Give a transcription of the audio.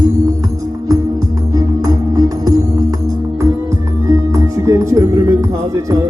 Şu genç ömrümün taze çağında.